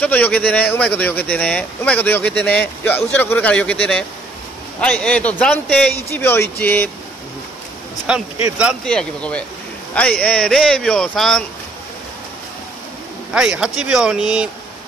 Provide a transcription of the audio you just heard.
ちょっと避けてね。うまいこと避けてね。うまいこと避けてね。いや、後ろ来るから避けてね。はい、暫定1秒1。暫定やけどごめん。はい、0秒3。はい、8秒2。